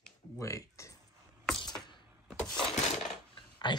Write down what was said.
Wait. I